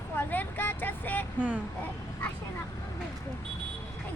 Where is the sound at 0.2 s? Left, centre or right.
Left.